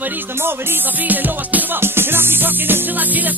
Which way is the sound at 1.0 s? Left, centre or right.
Right.